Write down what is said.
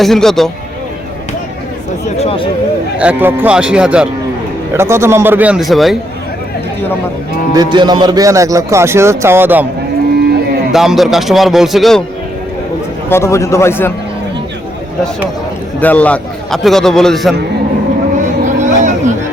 চাইছেন কত? 1,80,000। এটা কত নম্বর বিয়ান দিছে ভাই? দ্বিতীয় নম্বর বিয়ান, 1,80,000 চাওয়া দাম। দাম দর কাস্টমার বলছে কেউ? কত পর্যন্ত পাইছেন? 1.5 লাখ। আপনি কত বলে দিচ্ছেন?